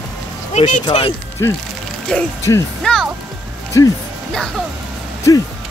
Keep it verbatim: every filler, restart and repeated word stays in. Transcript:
We need teeth. Teeth. Teeth. Teeth. No. Teeth. No. Teeth.